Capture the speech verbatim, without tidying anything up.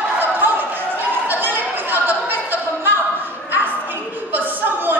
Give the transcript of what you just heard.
A poet, slinging soliloquies out the fist of her mouth, asking for someone.